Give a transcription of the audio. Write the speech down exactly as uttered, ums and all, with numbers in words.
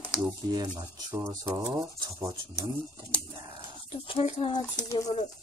여기에 맞추어서 접어주면 됩니다. 또 철사가 뒤집어를.